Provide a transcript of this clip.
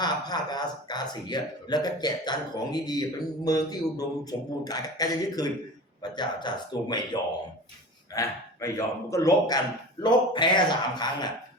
ผ้ากาสีอะแล้วก็แจกจานของดีๆเป็นเมืองที่อุดมสมบูรณ์การจะยึดคืน พระเจ้าชาติศัตรูไม่ยอม นะไม่ยอมมันก็ลบกันลบแพ้3 ครั้งอ่ะ